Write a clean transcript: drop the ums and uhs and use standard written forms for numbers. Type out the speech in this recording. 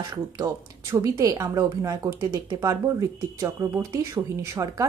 দাশগুপ্ত। ছবিতে আমরা অভিনয় করতে দেখতে পারব ঋত্বিক চক্রবর্তী, সোহিনী সরকার।